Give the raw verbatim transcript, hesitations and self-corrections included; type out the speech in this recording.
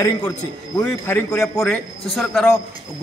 Firing କରିଛି। ଗୁଳି firing କରିବା ପରେ ଶେଷରେ ତାର।